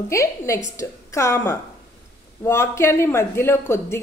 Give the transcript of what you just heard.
Okay, next comma. వాక్యాన్ని మధ్యలో కొద్దిగా.